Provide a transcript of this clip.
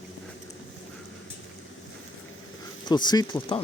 Тут світло, там.